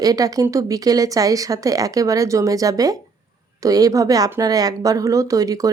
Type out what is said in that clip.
এটা কিন্তু বিকেলে চায়ের সাথে একেবারে জমে যাবে। তো এইভাবে আপনারা একবার হলেও তৈরি করে।